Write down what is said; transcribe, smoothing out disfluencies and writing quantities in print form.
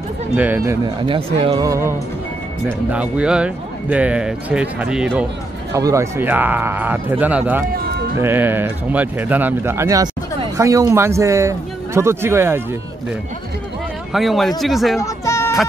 네네네. 안녕하세요. 네, 나구열. 네, 제 자리로 가보도록 하겠습니다. 이야, 대단하다. 네, 정말 대단합니다. 안녕하세요. 항용 만세. 저도 찍어야지. 네. 항용 만세 찍으세요. 같이.